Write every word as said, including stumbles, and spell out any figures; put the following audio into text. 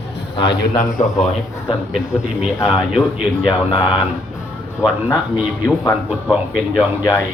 อายุนั้นก็ขอให้ท่านเป็นผู้ที่มีอายุยืนยาวนาน วันนะมีผิวพรรณผุดผ่องเป็นยองใย